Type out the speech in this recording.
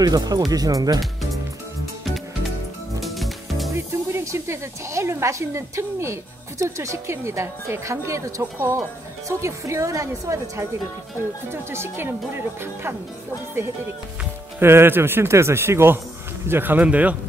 다 타고 계시는데 우리 둥그령 쉼터에서 제일 맛있는 특미 구절초 식혜입니다. 제 감기에도 좋고 속이 후련하니 소화도 잘 되고 그 구절초 식혜는 무료로 팡팡 서비스 해드릴게요. 네, 지금 쉼터에서 쉬고 이제 가는데요.